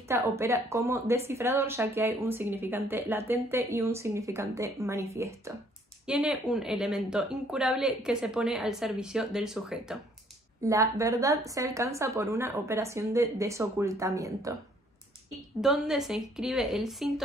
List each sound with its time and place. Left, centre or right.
0.1 s a woman's voice: centre
15.6 s a woman's voice: centre